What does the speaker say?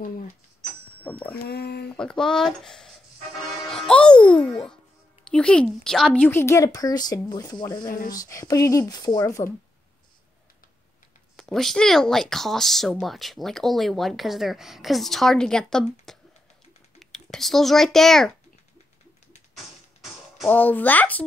One more. One more. Come on. Come on, come on. Oh! You can get a person with one of those, but you need 4 of them. Wish they didn't like cost so much. Like only one, because it's hard to get them. Pistol's right there. Well, that's